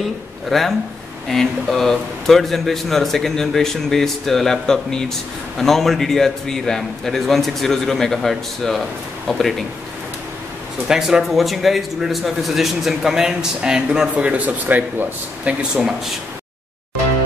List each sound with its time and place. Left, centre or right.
0.5 s a man's voice: centre
10.9 s a man's voice: centre
14.1 s speech: right